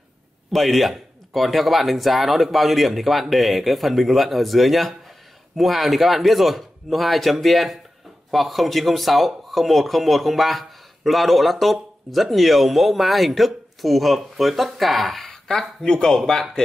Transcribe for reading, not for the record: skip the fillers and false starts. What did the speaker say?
7 điểm. Còn theo các bạn đánh giá nó được bao nhiêu điểm thì các bạn để cái phần bình luận ở dưới nhá. Mua hàng thì các bạn biết rồi, no2.vn hoặc 0906 010103. Loa độ laptop rất nhiều mẫu mã hình thức phù hợp với tất cả các nhu cầu của bạn, kể.